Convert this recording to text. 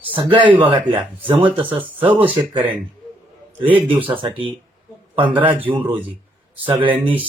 सगळ्या विभागातल्या जमत तसं सर्व शेतकऱ्यांनी एक दिवसासाठी 15 जून रोजी सगळ्यांनी.